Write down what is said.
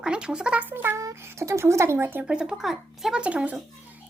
포카는 경수가 나왔습니다. 저 좀 경수잡인 것 같아요. 벌써 포카 세 번째 경수.